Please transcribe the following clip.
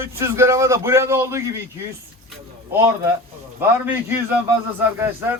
300 grama da buraya da olduğu gibi 200. Orada. Var mı 200'den fazlası arkadaşlar?